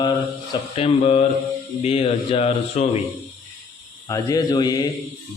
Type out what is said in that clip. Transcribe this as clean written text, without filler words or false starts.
September 2024. આજે જોઈએ.